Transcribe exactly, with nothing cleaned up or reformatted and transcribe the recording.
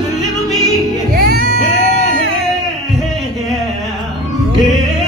Deliver me. Yeah. Yeah. Yeah.